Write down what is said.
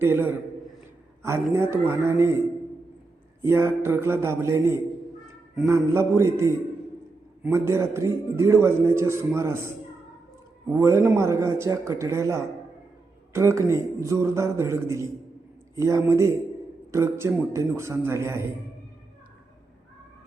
Teller अज्ञात वाहनाने या ट्रकला दाबल्याने नांदलापूर येथे मध्यरात्री 1:30 वाजण्याच्या सुमारास वळण मार्गाच्या कठड्याला ट्रकने जोरदार धडक दिली. यामध्ये ट्रकचे मोठे नुकसान झाले आहे.